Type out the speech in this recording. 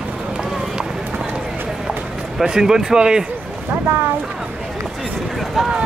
Passez une bonne soirée. Bye bye.